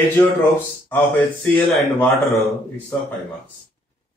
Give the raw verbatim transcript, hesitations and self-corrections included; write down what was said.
Azeotropes of H C L and water, it's of five marks.